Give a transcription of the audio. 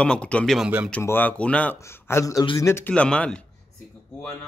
Kama kutuambia mambo ya mchumba wako, una hallucinate kila mahali. Sikukuwa na.